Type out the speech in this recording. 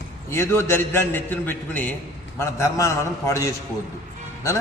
ఏదో దరిద్రాన్ని నెత్తిన పెట్టుకుని మన ధర్మాన్ని మనం పాడు చేసుకోవద్దు. నాన్న.